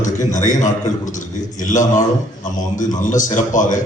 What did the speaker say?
நிறைய நாட்கள் கொடுத்துருக்கு. எல்லா நாளும் நம்ம வந்து நல்ல சிறப்பாக.